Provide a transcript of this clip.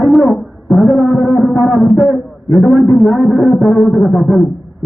టైంలో ప్రజల ఆదరాభిమానాలు ఉంటే ఎటువంటి నాయకుడైనా తలవంచక తప్పదు.